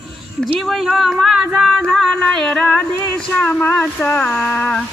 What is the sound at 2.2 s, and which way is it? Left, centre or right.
Speech, centre.